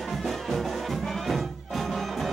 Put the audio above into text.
(no speech)